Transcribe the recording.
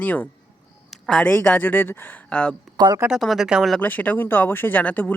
আর এই গাজরের কলকাটা তোমাদের কেমন লাগলো সেটাও কিন্তু অবশ্যই জানাতে ভুল।